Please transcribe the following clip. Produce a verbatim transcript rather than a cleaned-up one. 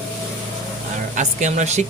আর আজকে আমরা শিখ।